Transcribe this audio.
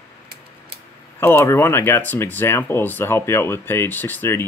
Hello everyone, I got some examples to help you out with page 630.